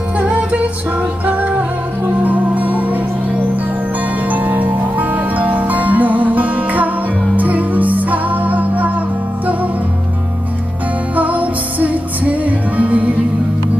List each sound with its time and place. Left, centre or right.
0.2 s music: right
4.3 s music: right
11.1 s music: right